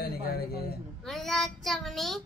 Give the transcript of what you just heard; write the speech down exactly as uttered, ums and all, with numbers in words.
नहीं कहने के।